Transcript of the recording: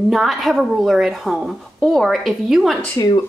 Not have a ruler at home, or if you want to